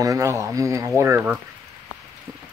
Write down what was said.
On it. Oh, whatever.